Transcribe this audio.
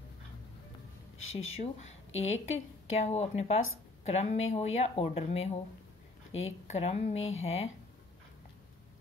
शिशु एक क्या हो अपने पास, क्रम में हो या ऑर्डर में हो, एक क्रम में है।